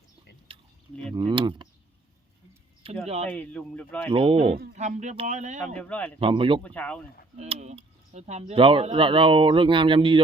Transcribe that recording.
เรียน อืม เพิ่นหยอด ใส่หลุมเรียบร้อย โล ทำเรียบร้อยแล้ว ทำเรียบร้อยแล้ว ทำพยก เมื่อเช้าเนี่ย เออเราทำเรียบ เรา ร้อยแล้ว เราเลิกงามยามดี